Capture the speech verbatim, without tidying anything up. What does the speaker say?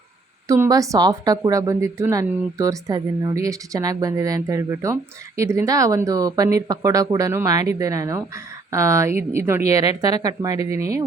ತುಂಬ ಸಾಫ್ಟಾಗಿ ಕೂಡ ಬಂದಿತ್ತು. ನಾನು ನಿಮ್ಗೆ ತೋರಿಸ್ತಾ ಇದ್ದೀನಿ ನೋಡಿ ಎಷ್ಟು ಚೆನ್ನಾಗಿ ಬಂದಿದೆ ಅಂತ ಹೇಳ್ಬಿಟ್ಟು. ಇದರಿಂದ ಒಂದು ಪನ್ನೀರ್ ಪಕೋಡ ಕೂಡ ಮಾಡಿದ್ದೆ ನಾನು. ಇದು ಇದು ನೋಡಿ, ಎರಡು ಥರ ಕಟ್ ಮಾಡಿದ್ದೀನಿ.